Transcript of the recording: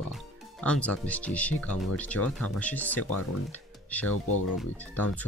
ამ ძაღლის ჯიში გამოირჩევა თამაშის სიყვარულით, შეუპოვრობით,.